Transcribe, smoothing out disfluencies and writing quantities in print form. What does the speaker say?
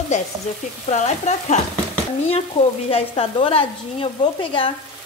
Dessas, eu fico pra lá e pra cá. A minha couve já está douradinha, eu vou pegar.